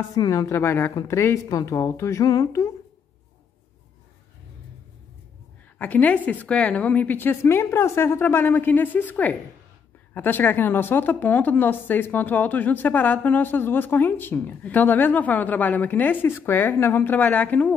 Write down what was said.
Assim, não trabalhar com 3 pontos altos junto. Aqui nesse square, nós vamos repetir esse mesmo processo que trabalhamos aqui nesse square. Até chegar aqui na nossa outra ponta, do nosso 6 pontos altos juntos, separado por nossas duas correntinhas. Então, da mesma forma, trabalhamos aqui nesse square, nós vamos trabalhar aqui no